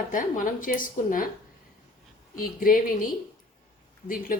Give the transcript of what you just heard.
తర్వాత మనం చేసుకున్న ఈ గ్రేవీని దీంట్లో.